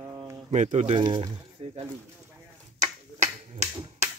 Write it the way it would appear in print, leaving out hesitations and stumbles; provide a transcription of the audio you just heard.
Metodenya. Sekali.